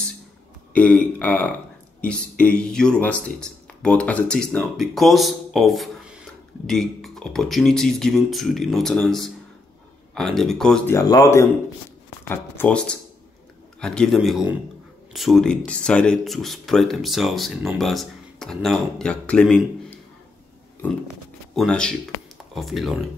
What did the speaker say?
is a Yoruba state. But as it is now, because of the opportunities given to the Northerners and because they allowed them at first and gave them a home, so they decided to spread themselves in numbers, and now they are claiming ownership of Ilorin.